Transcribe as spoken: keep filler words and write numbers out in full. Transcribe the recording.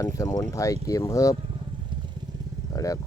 สมุนไพรจิมเฮิบ และ